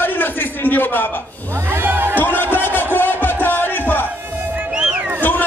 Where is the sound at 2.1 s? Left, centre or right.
Left.